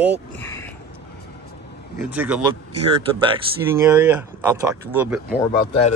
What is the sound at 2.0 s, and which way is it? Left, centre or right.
Speech, centre.